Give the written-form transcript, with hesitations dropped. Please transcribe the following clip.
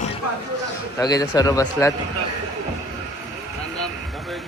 सगळे इथं सर्व बसलात.